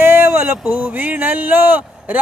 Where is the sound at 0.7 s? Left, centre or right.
Right.